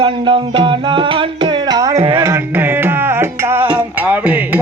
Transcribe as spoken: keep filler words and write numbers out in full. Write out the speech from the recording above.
தன்னம் தானே நானே நன்னே நான்னாம். அப்படி.